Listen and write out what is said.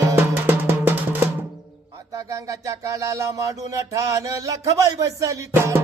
आता गंगाच्या काळाला मांडून ठाण, लखबाई बसली.